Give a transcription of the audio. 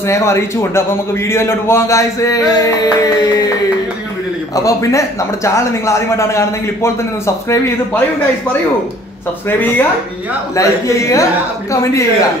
സ്നേഹം അറിയിച്ചുകൊണ്ട് അപ്പൊ നമുക്ക് വീഡിയോയിലോട്ട് പോകാം ഗായ്സ്. അപ്പൊ പിന്നെ നമ്മുടെ ചാനൽ നിങ്ങൾ ആദ്യമായിട്ടാണ് കാണുന്നതെങ്കിൽ ഇപ്പോൾ തന്നെ ഒന്ന് സബ്സ്ക്രൈബ് ചെയ്ത് പറയൂ ഗായ്സ്, പറയൂ. സബ്സ്ക്രൈബ് ചെയ്യുക, ലൈക്ക് ചെയ്യുക, കമന്റ് ചെയ്യുക.